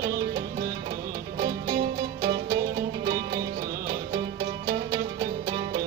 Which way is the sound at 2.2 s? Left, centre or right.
Centre.